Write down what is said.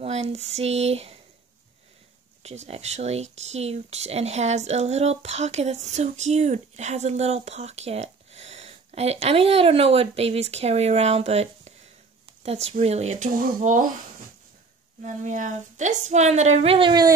Onesie, which is actually cute and has a little pocket. That's so cute. It has a little pocket. I mean, I don't know what babies carry around, but that's really adorable. And then we have this one that I really, really